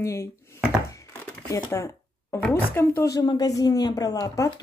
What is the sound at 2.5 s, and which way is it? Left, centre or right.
Speech, left.